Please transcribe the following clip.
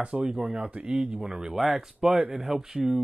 You're going out to eat, you want to relax, but it helps you